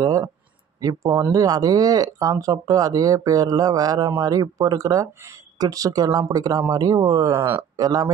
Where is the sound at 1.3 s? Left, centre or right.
Right.